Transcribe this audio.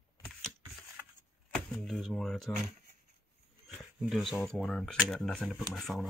I'll do this one at a time. I'm doing this all with one arm because I got nothing to put my phone on.